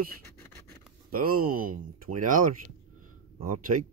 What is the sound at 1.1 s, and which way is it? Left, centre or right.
Speech, right.